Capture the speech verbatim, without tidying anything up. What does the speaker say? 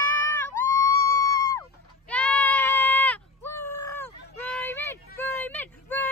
Woo! Yeah! Woo! Raymond! Raymond!